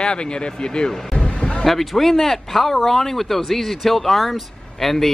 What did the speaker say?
Having it if you do. Now between that power awning with those EasyTilt arms and the